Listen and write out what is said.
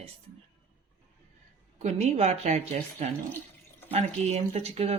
కొన్ని water add చేస్తాను. మనకి ఎంత చిక్కగా.